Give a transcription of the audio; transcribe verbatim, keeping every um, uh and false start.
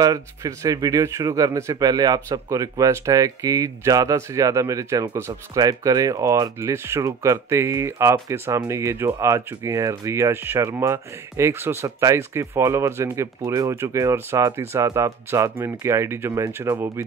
फिर से वीडियो शुरू करने से पहले आप सबको रिक्वेस्ट है कि ज़्यादा से ज़्यादा मेरे चैनल को सब्सक्राइब करें। और लिस्ट शुरू करते ही आपके सामने ये जो आ चुकी हैं रिया शर्मा, एक सौ सत्ताईस के फॉलोअर्स इनके पूरे हो चुके हैं और साथ ही साथ आप साथ में इनकी आईडी जो मेंशन है वो भी।